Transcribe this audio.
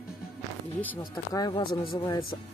Есть у нас такая ваза, называется.